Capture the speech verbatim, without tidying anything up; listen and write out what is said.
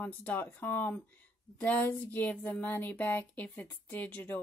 Dot com does give the money back if it's digital.